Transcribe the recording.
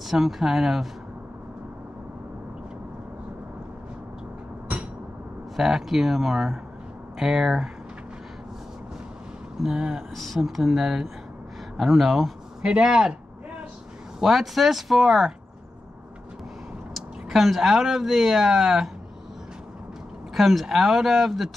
Some kind of vacuum or air. Nah, something that, I don't know. Hey, Dad. Yes. What's this for? It comes out of the